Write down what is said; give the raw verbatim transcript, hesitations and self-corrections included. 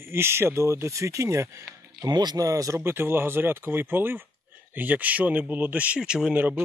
І ще до, до цвітіння можна зробити влагозарядковий полив, якщо не було дощів, чи ви не робили.